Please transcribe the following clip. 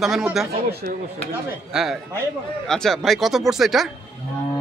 দামের মধ্যে? অবশ্যই অবশ্যই। হ্যাঁ, আচ্ছা ভাই, কত পড়ছে এটা?